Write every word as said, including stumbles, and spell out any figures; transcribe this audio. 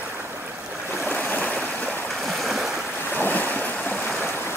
(no speech)